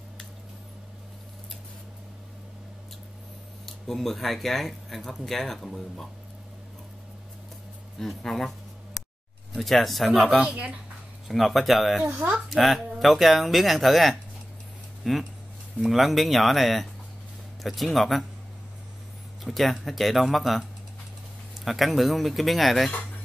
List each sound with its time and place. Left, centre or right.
3.6 s speech: centre
8.0 s speech: centre
9.6 s speech: centre
12.0 s speech: right
12.4 s speech: centre
19.4 s speech: centre
21.6 s speech: centre